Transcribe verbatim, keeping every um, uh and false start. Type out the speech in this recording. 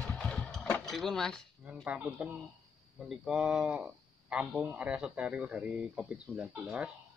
Pripun, Mas? Nyuwun pangapunten, menika kampung area steril dari covid sembilan belas.